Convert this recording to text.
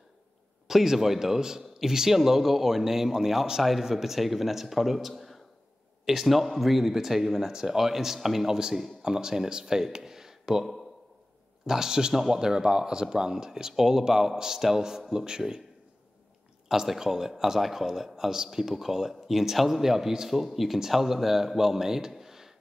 Please avoid those. If you see a logo or a name on the outside of a Bottega Veneta product, it's not really Bottega Veneta. Or it's, I mean, obviously, I'm not saying it's fake, but that's just not what they're about as a brand. It's all about stealth luxury, as they call it, as I call it, as people call it. You can tell that they are beautiful. You can tell that they're well made.